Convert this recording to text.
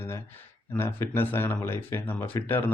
ஏன்னா ஃபிட்னஸ் தாங்க நம்ம லைஃபே. நம்ம ஃபிட்டாக இருந்தால்.